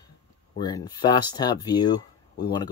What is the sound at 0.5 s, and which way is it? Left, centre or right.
Speech, centre.